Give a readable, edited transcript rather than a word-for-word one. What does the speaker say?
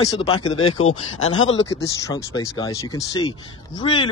At the back of the vehicle, and have a look at this trunk space, guys. You can see really,